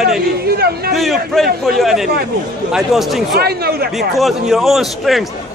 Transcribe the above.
Enemy? Do you pray for your enemy? I don't think so. I know that. Because in your own strength.